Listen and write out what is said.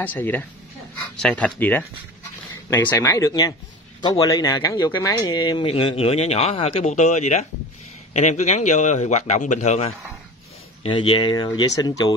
Xay gì đó, xay thịt gì đó. Này xài máy được nha. Có quali nè, gắn vô cái máy ngựa nhỏ nhỏ, cái bu tưa gì đó. Anh em cứ gắn vô thì hoạt động bình thường à. Về vệ sinh chùi.